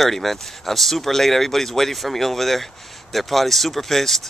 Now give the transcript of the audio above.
30, man. I'm super late. Everybody's waiting for me over there. They're probably super pissed.